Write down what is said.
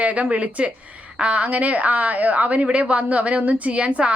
വേഗം വിളിച്ച് അങ്ങനെ അവനിവിടെ വന്നു, അവനൊന്നും ചെയ്യാൻ